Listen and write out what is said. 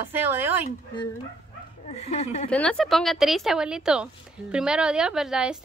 Paseo de hoy. Pues no se ponga triste, abuelito. Primero Dios, ¿verdad?